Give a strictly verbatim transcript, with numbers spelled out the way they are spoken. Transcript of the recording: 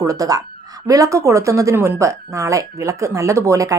കൊളുത്തുക. വിളക്ക് കൊളുത്തുന്നതിന് മുൻപ് നാളെ വിളക്ക് നല്ലതുപോലെ.